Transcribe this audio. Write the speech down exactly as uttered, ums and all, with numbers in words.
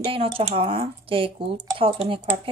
Đây nó cho họ á, chị cú thao cho nên crab.